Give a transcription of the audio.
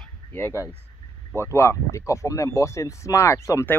Yeah, guys. But what? The coffum them busting smart. Sometimes.